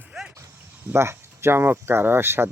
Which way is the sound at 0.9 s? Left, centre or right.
Right.